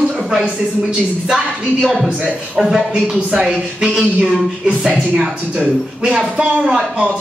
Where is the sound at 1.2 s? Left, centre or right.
Centre.